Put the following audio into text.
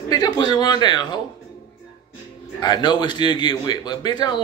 Bitch, that pussy run down, ho. I know it still get wet, but bitch, I don't.